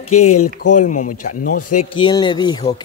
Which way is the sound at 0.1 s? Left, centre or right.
Left.